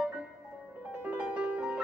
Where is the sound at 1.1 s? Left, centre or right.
Centre.